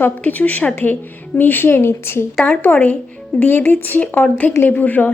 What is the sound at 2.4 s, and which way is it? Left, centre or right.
Speech, left.